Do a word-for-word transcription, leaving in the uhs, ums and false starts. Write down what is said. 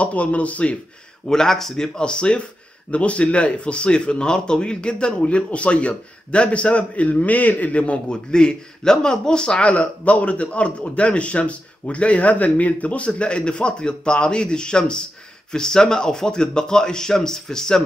أطول من الصيف، والعكس بيبقى الصيف نبص نلاقي في الصيف النهار طويل جدا والليل قصير. ده بسبب الميل اللي موجود. ليه؟ لما تبص على دورة الأرض قدام الشمس وتلاقي هذا الميل، تبص تلاقي إن فترة تعريض الشمس في السماء أو فترة بقاء الشمس في السماء.